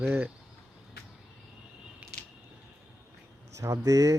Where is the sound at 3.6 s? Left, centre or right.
Right.